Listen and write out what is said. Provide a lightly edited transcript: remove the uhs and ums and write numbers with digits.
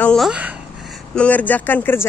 Allah mengerjakan kerja.